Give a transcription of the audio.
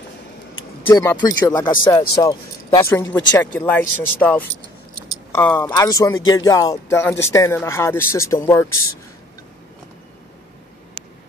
Did my pre-trip, like I said. So that's when you would check your lights and stuff. I just want to give y'all the understanding of how this system works.